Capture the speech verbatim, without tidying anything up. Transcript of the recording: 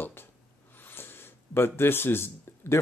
But this is different.